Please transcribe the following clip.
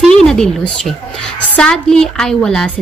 Nadine Lustre. Sadly ay wala si